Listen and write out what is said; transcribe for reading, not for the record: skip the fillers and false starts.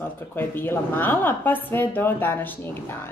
Otkako je bila mala pa sve do današnjeg dana.